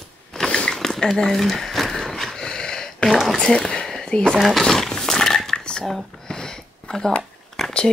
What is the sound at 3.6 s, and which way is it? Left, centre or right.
Speech, left.